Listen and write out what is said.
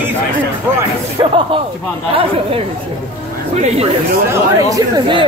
Christ. That's hilarious.